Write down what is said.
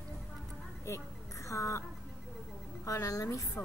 It can't. Hold on, let me focus.